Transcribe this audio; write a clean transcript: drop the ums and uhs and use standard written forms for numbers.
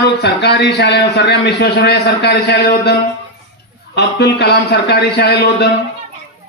ಸರ್ಕಾರಿ ಶಾಲೆ, sir M Visvesvaraya ಸರ್ಕಾರಿ ಶಾಲೆ ಓದ್ದನು, ಅಬ್ದುಲ್ ಕಲಾಂ ಸರ್ಕಾರಿ ಶಾಲೆಯಲ್ಲಿ ಓದ್ದನು.